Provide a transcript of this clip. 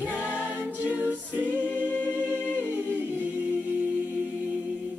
Can't you see?